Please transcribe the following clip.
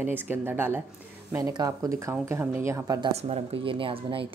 मैंने इसके अंदर डाला है। मैंने कहा आपको दिखाऊं कि हमने यहाँ पर 10 मुहर्रम को ये न्याज़ बनाई थी।